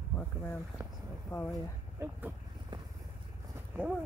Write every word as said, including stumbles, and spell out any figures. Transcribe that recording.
Walk around so I follow you. Come on.